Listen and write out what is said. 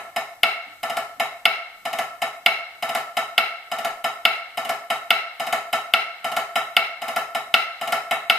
(no speech)